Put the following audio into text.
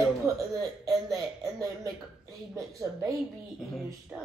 He makes a baby in your stomach.